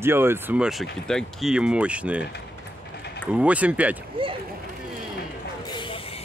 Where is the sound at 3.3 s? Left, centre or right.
Centre.